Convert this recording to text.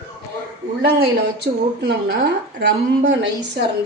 உள்ளங்கையில் வச்சு உருட்டினோம்னா ரொம்ப நைஸாக.